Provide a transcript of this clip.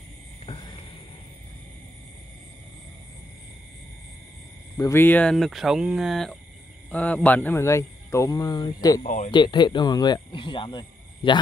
Bởi vì nước sông bẩn đấy mọi người, tôm chết hết rồi mọi người ạ. Dám rồi.